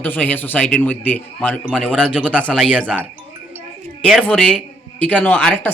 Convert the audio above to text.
অথচ হে সোসাইটির মধ্যে মানে অরাজকতা চালাইয়া যার। এরপরে ইখানো আরেকটা।